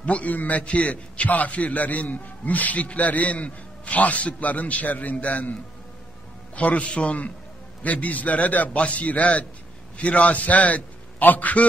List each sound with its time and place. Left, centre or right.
0.0 s a man's voice: left